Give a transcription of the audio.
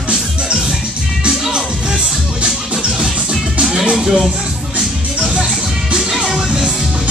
Angel.